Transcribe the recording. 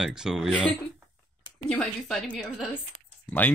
So yeah. You might be fighting me over those. Mine.